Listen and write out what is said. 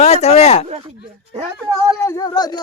બસ હવે. Happy Holi.